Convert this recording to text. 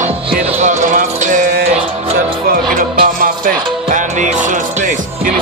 Get the fuck out my face. Shut the fuck, get up out my face. I need some space. Give me.